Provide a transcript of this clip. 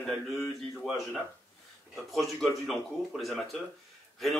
Lalleux, Lillois, Genappe, proche du golfe du Lancourt pour les amateurs.